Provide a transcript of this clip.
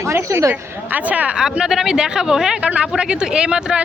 অনেক সুন্দর। আচ্ছা, আপনাদের আমি দেখাবো, হ্যাঁ, কারণ আপুরা কিন্তু এইমাত্র।